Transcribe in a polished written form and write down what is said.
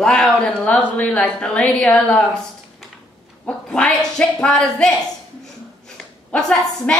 Loud and lovely like the lady I lost. What quiet shitpot is this? What's that smell?